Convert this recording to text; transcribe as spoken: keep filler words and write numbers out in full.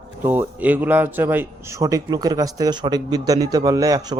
তো এগুলা হচ্ছে ভাই সঠিক লোকের কাছ থেকে সঠিক বিদ্যা নিতে পারলে একশো।